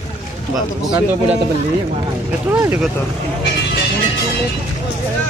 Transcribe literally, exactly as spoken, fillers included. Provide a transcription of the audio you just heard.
Bagus. Bukan tuh udah terbeli yang mahal. Itu aja tuh.